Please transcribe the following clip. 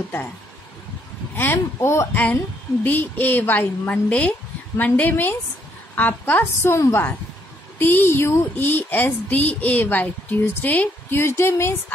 होता है। MONDAY Monday, Monday means आपका सोमवार। TUESDAY Tuesday, Tuesday means.